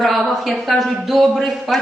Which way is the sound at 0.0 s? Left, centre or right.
Centre.